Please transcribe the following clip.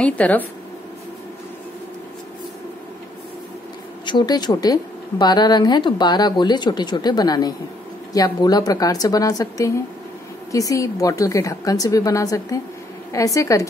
बाईं तरफ छोटे छोटे 12 रंग हैं तो 12 गोले छोटे छोटे बनाने हैं। ये आप गोला प्रकार से बना सकते हैं, किसी बॉटल के ढक्कन से भी बना सकते हैं। ऐसे करके।